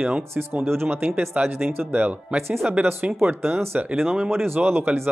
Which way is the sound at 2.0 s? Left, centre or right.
Right.